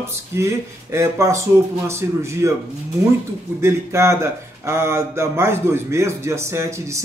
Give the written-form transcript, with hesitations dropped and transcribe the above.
Que passou por uma cirurgia muito delicada há mais de 2 meses, dia 7 de